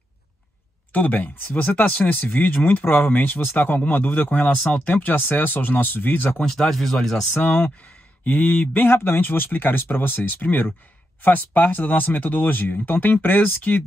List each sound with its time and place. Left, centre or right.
0.9 s speech: left
6.3 s speech: centre
7.4 s speech: left